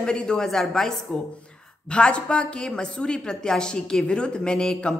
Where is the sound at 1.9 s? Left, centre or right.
Left.